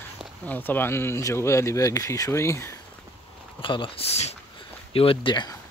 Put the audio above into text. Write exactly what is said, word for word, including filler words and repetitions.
طبعا جوالي باقي فيه شوي وخلاص يودع.